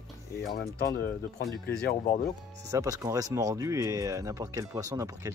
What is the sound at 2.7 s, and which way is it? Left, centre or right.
Speech, centre.